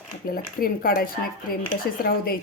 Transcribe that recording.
आपल्याला क्रीम काढायची नाही, क्रीम तशीच राहू द्यायची.